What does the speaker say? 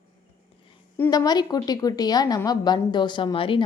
இந்த மாதிரி குட்டி குட்டியாக நம்ம பன் தோசை மாதிரி.